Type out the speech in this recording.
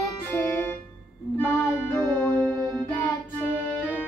বাদল গেছে।